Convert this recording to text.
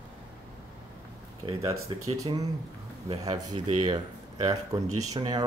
Okay, that's the kitchen. They have their air conditioner.